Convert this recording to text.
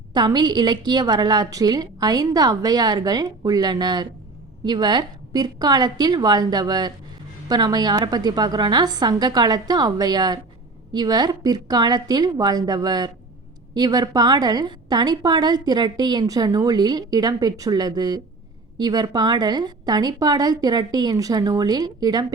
தமிழ் இலக்கிய வரலாற்றில் 5 ஔவையார்கள் உள்ளனர். இவர் பிற்காலத்தில் வாழ்ந்தவர். இப்போ நம்ம யாரை பற்றி பார்க்குறோன்னா சங்க காலத்து ஔவையார். இவர் பிற்காலத்தில் வாழ்ந்தவர். இவர் பாடல் தனிப்பாடல் திரட்டு என்ற நூலில் இடம்பெற்றுள்ளது. இவர் பாடல் தனிப்பாடல் திரட்டு என்ற நூலில் இடம்.